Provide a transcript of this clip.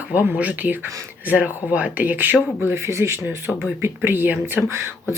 вам можуть їх зарахувати. Якщо ви були фізичною особою підприємцем, от.